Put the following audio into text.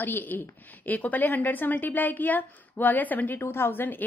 और ये ए को पहले 100 से मल्टीप्लाई किया, वो आ गया 72,800।